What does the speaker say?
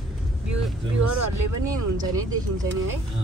भ्युवरहरूले पनि हुन्छ नि, देखिन्छ नि है।